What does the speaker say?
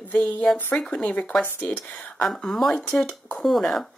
The frequently requested mitred corner.